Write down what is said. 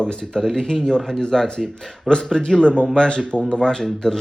Та релігійні організації, розподілимо межі повноважень.